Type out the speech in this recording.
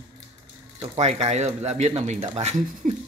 Cho quay cái đã biết là mình đã bán.